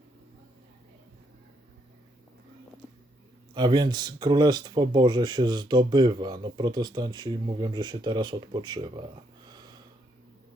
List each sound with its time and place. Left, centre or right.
3.5 s speech: centre
9.5 s snort: centre